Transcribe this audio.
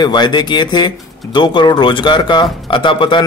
वायदे किए थे, 2 करोड़ रोजगार का अता पता।